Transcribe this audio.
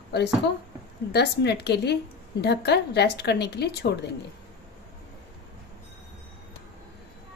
और इसको 10 मिनट के लिए ढककर रेस्ट करने के लिए छोड़ देंगे।